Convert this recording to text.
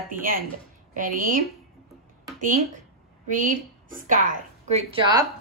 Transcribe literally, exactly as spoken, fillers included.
At the end. Ready? Think, read, sky. Great job.